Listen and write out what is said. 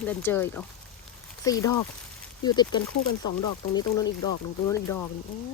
เดินเจออีกเอา สี่ดอก อยู่ติดกันคู่กันสองดอกตรงนี้ตรงนั้นอีกดอกหนึ่งตรงนั้นอีกดอกหนึ่งโอ้